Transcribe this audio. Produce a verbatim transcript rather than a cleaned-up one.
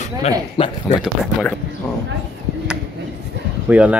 Oh my god, oh my god. We are now.